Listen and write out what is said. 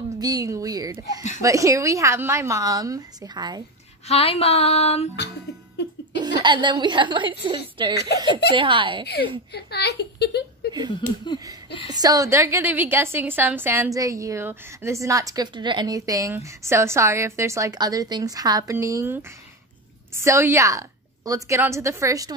Being weird. But here we have my mom. Say hi. Hi, Mom. And then we have my sister. Say hi. Hi. So they're gonna be guessing some Sanzay U. This is not scripted or anything, so sorry if there's like other things happening. So yeah, let's get on to the first